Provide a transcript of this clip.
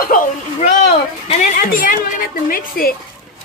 Bro. And then at the end, we're gonna have to mix it.